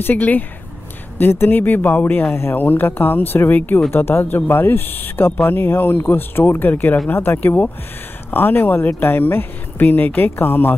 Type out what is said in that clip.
Basically जितनी भी बावड़ियाँ हैं उनका काम सिर्फ एक ही होता था, जब बारिश का पानी है उनको स्टोर करके रखना ताकि वो आने वाले टाइम में पीने के काम आ।